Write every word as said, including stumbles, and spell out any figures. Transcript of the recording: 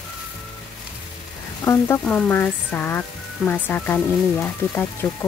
Untuk memasak masakan ini ya, kita cukup.